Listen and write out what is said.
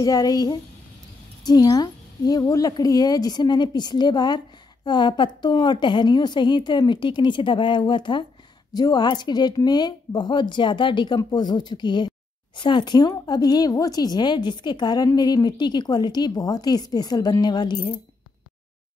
जा रही है। जी हाँ, ये वो लकड़ी है जिसे मैंने पिछले बार पत्तों और टहनियों सहित मिट्टी के नीचे दबाया हुआ था, जो आज की डेट में बहुत ज़्यादा डिकम्पोज हो चुकी है। साथियों, अब ये वो चीज़ है जिसके कारण मेरी मिट्टी की क्वालिटी बहुत ही स्पेशल बनने वाली है।